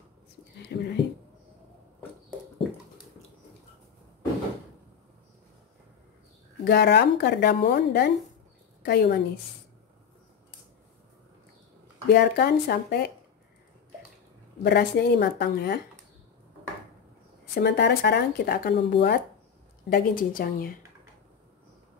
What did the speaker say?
Bismillahirrahmanirrahim. Garam, kardamon, dan kayu manis. Biarkan sampai berasnya ini matang ya. Sementara sekarang kita akan membuat daging cincangnya.